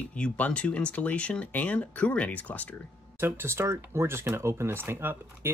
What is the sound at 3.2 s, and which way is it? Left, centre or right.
Speech, right.